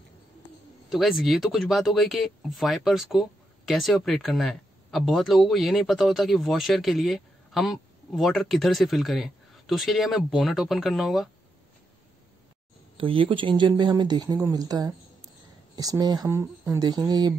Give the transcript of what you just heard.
तो गाइस ये तो कुछ बात हो गई कि वाइपर्स को कैसे ऑपरेट करना है। अब बहुत लोगों को ये नहीं पता होता कि वॉशर के लिए हम वाटर किधर से फिल करें, तो उसके लिए हमें बोनट ओपन करना होगा। तो ये कुछ इंजन में हमें देखने को मिलता है। इसमें हम देखेंगे ये।